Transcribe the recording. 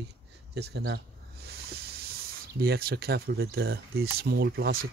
Just gonna be extra careful with these small plastic.